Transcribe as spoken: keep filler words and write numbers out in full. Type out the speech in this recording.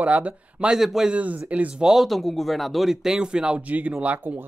Mas depois eles, eles voltam com o governador e tem o final digno lá com o